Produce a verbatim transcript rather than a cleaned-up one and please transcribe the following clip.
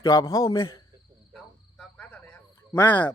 จอบเฮาไหม เอาตอนมาตอนไหนครับ มา